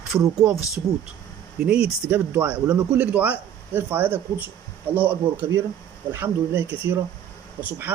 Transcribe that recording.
في الركوع وفي السجود بنية استجابة الدعاء. ولما يكون لك دعاء ارفع يدك وقول الله أكبر كبيرا والحمد لله كثيرا وسبحان.